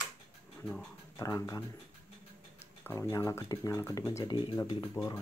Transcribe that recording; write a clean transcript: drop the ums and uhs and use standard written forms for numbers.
No, terang kan? Kalau nyala kedip nyala kedip jadi nggak begitu boros.